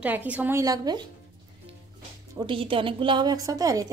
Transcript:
একই সময় লাগবে, ওটিজিতে অনেকগুলো হবে একসাথে, আর এতে।